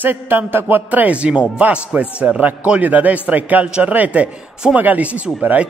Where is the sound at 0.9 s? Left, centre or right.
Right.